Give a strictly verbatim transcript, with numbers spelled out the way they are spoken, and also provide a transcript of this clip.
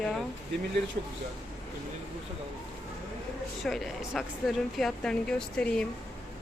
Ya. Evet, demirleri çok güzel. Demirleri bulursak alalım. Şöyle saksıların fiyatlarını göstereyim.